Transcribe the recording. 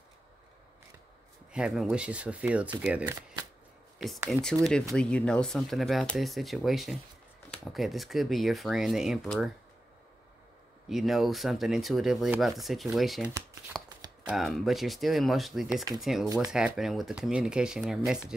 Having wishes fulfilled together. It's intuitively you know something about this situation. Okay, this could be your friend, the Emperor. You know something intuitively about the situation. But you're still emotionally discontent with what's happening with the communication or messages.